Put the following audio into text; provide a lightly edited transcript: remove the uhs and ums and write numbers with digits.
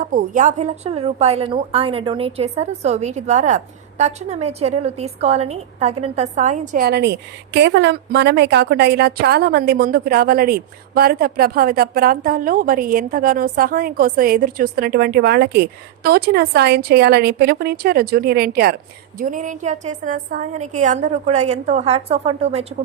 50 లక్షల రూపాయలను ఆయన డొనేట్ చేశారు. సో వీటి ద్వారా తక్షణమే చర్యలు తీసుకోవాలని, తగినంత సాయం చేయాలని, కేవలం మనమే కాకుండా ఇలా చాలా మంది ముందుకు రావాలని, వరద ప్రభావిత ప్రాంతాల్లో మరి ఎంతగానో సహాయం కోసం ఎదురు చూస్తున్నటువంటి వాళ్ళకి తోచిన సాయం చేయాలని పిలుపునిచ్చారు జూనియర్ ఎన్టీఆర్. జూనియర్ ఎన్టీఆర్ చేసిన సాయానికి అందరూ కూడా ఎంతో హ్యాట్స్ ఆఫ్ అంటూ మెచ్చుకుంటున్నారు.